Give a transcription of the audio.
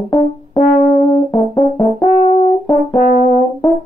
(no speech)